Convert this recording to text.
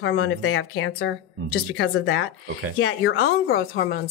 Hormone if they have cancer, just because of that. Okay. Yet your own growth hormone.